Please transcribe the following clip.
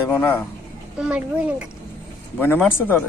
না। আমার বোন। বোনে মারছে তোরে?